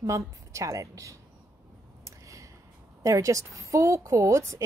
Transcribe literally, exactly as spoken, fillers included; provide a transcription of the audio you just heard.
Month Challenge. There are just four cords.